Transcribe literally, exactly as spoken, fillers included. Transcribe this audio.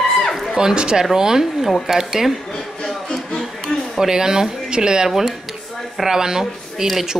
Con chicharrón, aguacate, orégano, chile de árbol, rábano y lechuga.